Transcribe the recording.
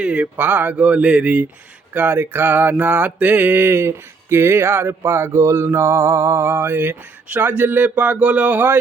পাগলেরই কারখানাতে কে আর পাগল নয়? সাজলে পাগল হয়।